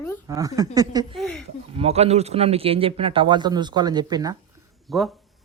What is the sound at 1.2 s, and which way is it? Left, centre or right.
Speech, centre.